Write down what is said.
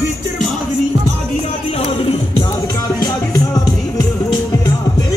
چر بعد نی آ گئی رات یاد نی، یاد کاہدی آ گئی، سالا فیور ہو گیا۔